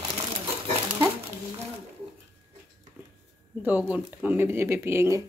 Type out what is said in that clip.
हैं? दो घूंट मम्मी जी भी पियेंगे।